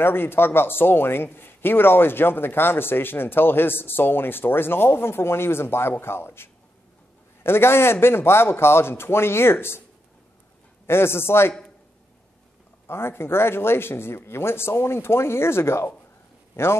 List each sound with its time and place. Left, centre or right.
0.0 s speech: left
10.9 s speech: left
12.8 s speech: left